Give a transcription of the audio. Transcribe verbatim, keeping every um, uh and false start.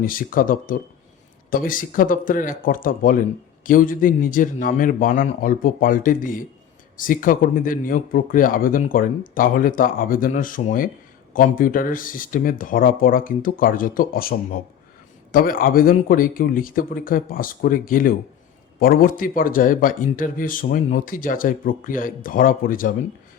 শিক্ষা দপ্তর। তবে শিক্ষা দপ্তরের এক কর্তা বলেন, কেউ যদি নিজের নামের বানান অল্প পাল্টে দিয়ে শিক্ষাকর্মীদের নিয়োগ প্রক্রিয়া আবেদন করেন, তাহলে তা আবেদনের সময়ে কম্পিউটারের সিস্টেমে ধরা পড়া কিন্তু কার্যত অসম্ভব। তবে আবেদন করে কেউ লিখিত পরীক্ষায় পাশ করে গেলেও পরবর্তী পর্যায়ে বা ইন্টারভিউয়ের সময় নথি যাচাই প্রক্রিয়ায় ধরা পড়ে যাবেন।